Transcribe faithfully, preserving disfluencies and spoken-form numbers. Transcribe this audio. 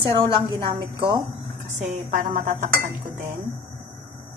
Acerola ang ginamit ko kasi para matatakpan ko din.